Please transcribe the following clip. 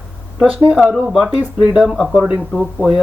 ಪ್ರಶ್ನೆ 6, What is freedom according to poet?